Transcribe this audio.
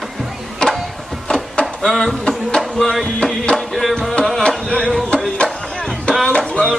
Ua ʻike wale ʻoe.